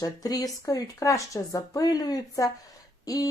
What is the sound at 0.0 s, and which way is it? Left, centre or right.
Speech, left.